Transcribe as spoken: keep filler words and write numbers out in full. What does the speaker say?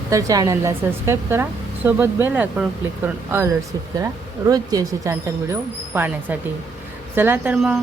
तर चॅनलला सबस्क्राईब करा, सोबत bell icon click करून ऑल सेट करा रोजचे असे छान छान व्हिडिओ पाहण्यासाठी. चला तर मग.